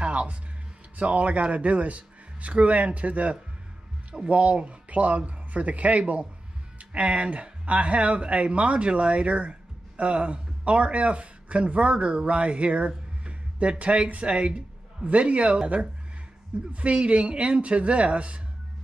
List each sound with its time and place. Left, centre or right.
0.0 s music: right
0.9 s speech: right
6.8 s music: right
7.2 s speech: right
14.0 s speech: right
14.3 s speech: right
16.7 s speech: right